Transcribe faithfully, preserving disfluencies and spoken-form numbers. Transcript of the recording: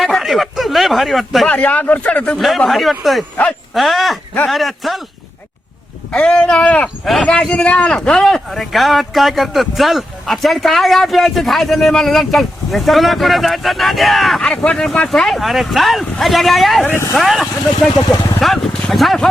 भारी वाटतंय, लय भारी वाटतंय. भारी अंगावर चढत. लय भारी वाटतंय. ए, अरे चल. ए नाया, जायचं गावाला, जा. अरे गावात काय करतो, चल. आ, चल, काय काय प्यायचं खायचं नाही मला, चल चल. तुला कुठे जायचं नाद्या? अरे क्वार्टर पास आहे. अरे चल. अरे अरे अरे. अरे चल. चल चल चल. चल. चल.